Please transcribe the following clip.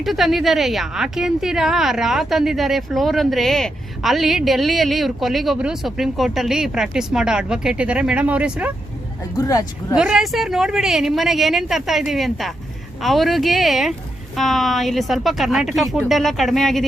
ತಂದಿದ್ದಾರೆ. ಯಾಕೆ ಅಂತೀರಾ? ರಾ ತಂದಿದ್ದಾರೆ. ಫ್ಲೋರ್ ಅಂದ್ರೆ ಅಲ್ಲಿ ಡೆಲ್ಲಿಯಲ್ಲಿ ಇವ್ರ ಕೊಲಿಗೊಬ್ರು ಸುಪ್ರೀಂ ಕೋರ್ಟ್ ಅಲ್ಲಿ ಪ್ರಾಕ್ಟೀಸ್ ಮಾಡೋ ಅಡ್ವೊಕೇಟ್ ಇದ್ದಾರೆ. ಮೇಡಮ್, ಅವ್ರ ಹೆಸರು? ಗುರುರಾಜ್, ಗುರುರಾಜ್. ಗುರುರಾಜ್ ಸರ್, ನೋಡ್ಬಿಡಿ ನಿಮ್ಮನೆಗೆ ಏನೇನ್ ತರ್ತಾ ಇದೀವಿ ಅಂತ. ಅವ್ರಿಗೆ ಇಲ್ಲಿ ಸ್ವಲ್ಪ ಕರ್ನಾಟಕ ಫುಡ್ ಎಲ್ಲ ಕಡಿಮೆ ಆಗಿದೆ.